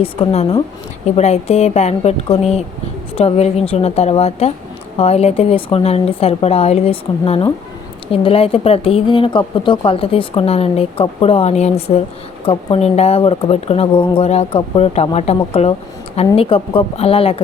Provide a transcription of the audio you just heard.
తీసుకున్నాను. ఇప్పుడైతే ప్యాన్ పెట్టుకొని స్టవ్ వెలిగించుకున్న తర్వాత ఆయిల్ అయితే వేసుకుంటున్నానండి. సరిపడా ఆయిల్ వేసుకుంటున్నాను. ఇందులో అయితే ప్రతిదీ నేను కప్పుతో కొలత తీసుకున్నానండి. కప్పుడు ఆనియన్స్, కప్పు నిండా ఉడకబెట్టుకున్న గోంగూర, కప్పుడు టమాటా ముక్కలు, అన్నీ కప్పు కప్పు అలా లెక్క.